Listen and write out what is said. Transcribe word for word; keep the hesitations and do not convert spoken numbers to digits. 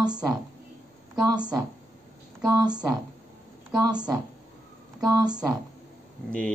Gossip, gossip, gossip, gossip, gossip.